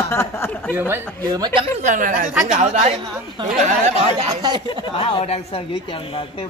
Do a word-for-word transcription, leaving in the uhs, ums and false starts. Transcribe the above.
Vừa mới vừa mới chấm lên là chủ nợ tới, chủ nợ tới bỏ chạy. Má ơi, đang sơn giữa chừng rồi cái.